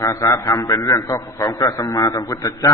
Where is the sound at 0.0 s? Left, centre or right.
Left.